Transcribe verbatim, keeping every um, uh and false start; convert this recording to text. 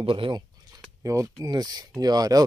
गोबर है यो, यो ये आ रहा।